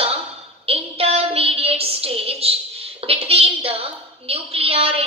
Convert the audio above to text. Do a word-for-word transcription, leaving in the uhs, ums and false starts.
Intermediate stage between the nuclear.